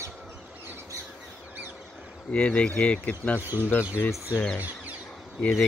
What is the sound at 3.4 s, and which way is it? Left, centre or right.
Speech, right.